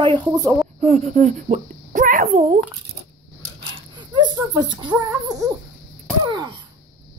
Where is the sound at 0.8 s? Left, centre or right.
Right.